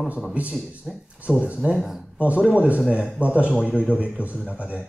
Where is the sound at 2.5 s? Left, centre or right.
Right.